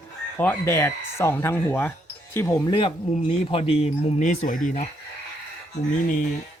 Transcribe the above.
เพราะแดดส่องทางหัวที่ผมเลือกมุมนี้พอดีมุมนี้สวยดีเนาะ มุมนี้มี